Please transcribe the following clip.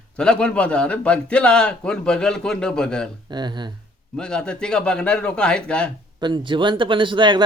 तुला कोण बघ, अरे बघतील हा, कोण बघल कोण न बघल. हां, हां. मग आता ते का बघणारे लोक आहेत का? पण जिवंतपणे सुद्धा एकदा.